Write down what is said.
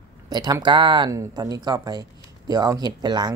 ไปทำการตอนนี้ก็ไป เดี๋ยวเอาเห็ดไปล้าง